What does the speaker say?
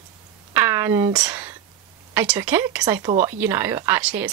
And I took it because I thought, you know, actually it's